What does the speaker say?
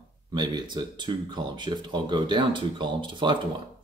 Maybe it's a 2 column shift. I'll go down 2 columns to 5 to 1.